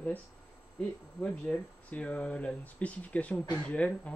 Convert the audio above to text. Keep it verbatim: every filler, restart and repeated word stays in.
S et WebGL, c'est euh, la spécification OpenGL, hein.